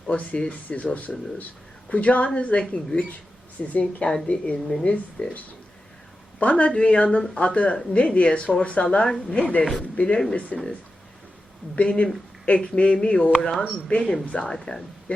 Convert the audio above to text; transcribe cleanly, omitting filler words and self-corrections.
O siz, siz osunuz. Kucağınızdaki güç sizin kendi ilminizdir. Bana dünyanın adı ne diye sorsalar ne derim bilir misiniz? Benim ekmeğimi yoğuran benim zaten.